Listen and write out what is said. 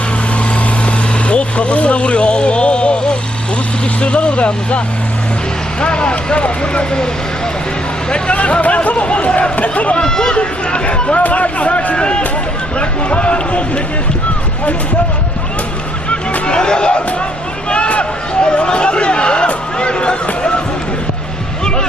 Of, kafasına vuruyor Allah. Onu sıkıştırdılar orada yalnız ha. Tamam, tamam. Tamam, sakin ol.